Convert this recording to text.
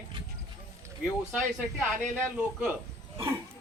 व्यवसायासाठी आलेल्या लोक.